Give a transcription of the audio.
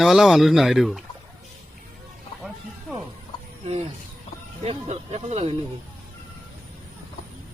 ওয়ালা মানুষ নাই রে। এখন লাগে নাকি?